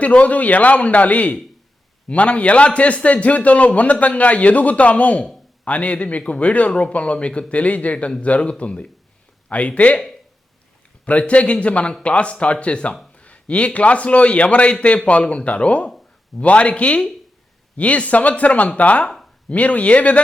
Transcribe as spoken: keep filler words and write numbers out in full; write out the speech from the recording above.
ప్రతిరోజు ఎలా ఉండాలి, మనం ఎలా చేస్తే జీవితంలో ఉన్నతంగా ఎదుగుతాము అనేది మీకు వీడియో రూపంలో మీకు తెలియజేయటం జరుగుతుంది. అయితే ప్రత్యేకించి మనం క్లాస్ స్టార్ట్ చేసాం. ఈ క్లాస్లో ఎవరైతే పాల్గొంటారో వారికి ఈ సంవత్సరం అంతా మీరు ఏ విధంగా